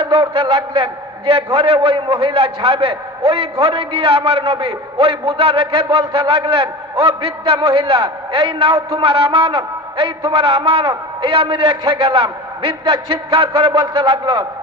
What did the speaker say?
দৌড়তে লাগলেন। যে ঘরে ওই মহিলা যাবে ওই ঘরে গিয়ে আমার নবী ওই বোঝা রেখে বলতে লাগলেন, ও বৃদ্ধা মহিলা, এই নাও তোমার আমানত, এই তোমার আমানত, এই আমি রেখে গেলাম। বৃদ্ধা চিৎকার করে বলতে লাগলো,